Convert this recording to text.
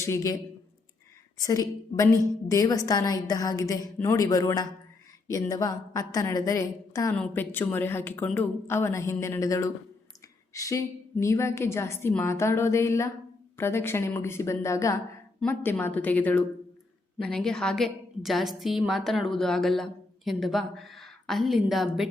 ಶ್ರೀಗೆ. ಸರಿ ಬನ್ನಿ, ದೇವಸ್ಥಾನ ಇದ್ದ ಹಾಗಿದೆ, ನೋಡಿ ಬರೋಣ ಎಂದವ ಅತ್ತ ನಡೆದರೆ ತಾನು ಪೆಚ್ಚು ಮೊರೆ ಹಾಕಿಕೊಂಡು ಅವನ ಹಿಂದೆ ನಡೆದಳು. ಶ್ರೀ, ನೀವ್ಯಾಕೆ ಜಾಸ್ತಿ ಮಾತಾಡೋದೇ ಇಲ್ಲ? ಪ್ರದಕ್ಷಿಣೆ ಮುಗಿಸಿ ಬಂದಾಗ ಮತ್ತೆ ಮಾತು ತೆಗೆದಳು. ನನಗೆ ಹಾಗೆ ಜಾಸ್ತಿ ಮಾತನಾಡುವುದು ಆಗಲ್ಲ ಎಂದವ ಅಲ್ಲಿಂದ.